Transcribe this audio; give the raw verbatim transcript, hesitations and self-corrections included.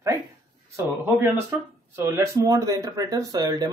Right? So hope you understood. So let's move on to the interpreter. So I will demonstrate.